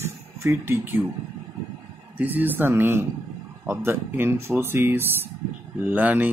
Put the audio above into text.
FITQ. This is the name of the Infosys Learning.